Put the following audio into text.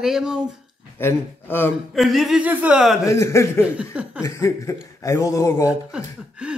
Raymond. En dit is je vader. Hij wil er ook op.